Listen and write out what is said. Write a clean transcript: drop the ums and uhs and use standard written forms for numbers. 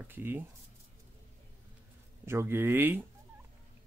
Aqui. Joguei.